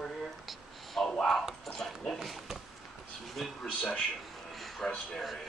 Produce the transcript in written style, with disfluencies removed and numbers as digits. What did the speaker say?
Here. Oh wow, that's magnificent. It's mid-recession in a depressed area.